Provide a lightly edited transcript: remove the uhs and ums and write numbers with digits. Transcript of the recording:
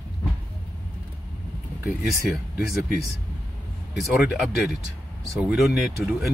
Okay, it's here. This is the piece. It's already updated, so we don't need to do any.